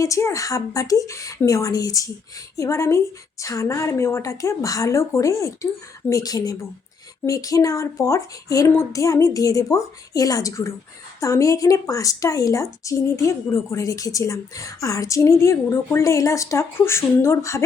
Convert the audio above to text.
নিয়েছি আর হাফ বাটি মেওয়া নিয়েছি। এবার আমি ছানা আর মেওয়াটাকে ভালো করে একটু মেখে নেব। মেখে নেওয়ার পর এর মধ্যে আমি দিয়ে দেব এলাচ গুঁড়ো। তো আমি এখানে 5টা এলাচ চিনি দিয়ে গুঁড়ো করে রেখেছিলাম। আর চিনি দিয়ে গুঁড়ো করলে এলাচটা খুব সুন্দরভাবে।